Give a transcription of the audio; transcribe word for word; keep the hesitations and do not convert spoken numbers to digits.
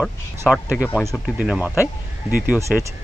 ষাট থেকে পঁয়ষট্টি দিনের মাথায় দ্বিতীয় সেচ।